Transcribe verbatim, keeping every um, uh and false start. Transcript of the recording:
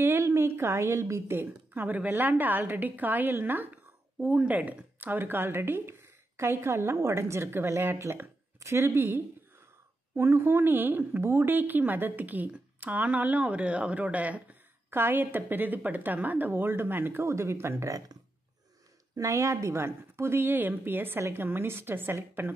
खेल में घायल भी थे. அவர் விளாண்ட ஆல்ரெடி காயல்னா வூண்டட், அவருக்கு ஆல்ரெடி கை கால்லாம் உடஞ்சிருக்கு விளையாட்டில். फिर भी उन्होंने बूढ़े की मदद की. ஆனாலும் அவர் அவரோட காயத்தை பெரிதுபடுத்தாமல் அந்த ஓல்டு மேனுக்கு உதவி பண்ணுறார். நயா திவான், புதிய எம்பியை select, minister select பண்ண.